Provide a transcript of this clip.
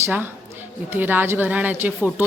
इथे राजघराण्याचे फोटो.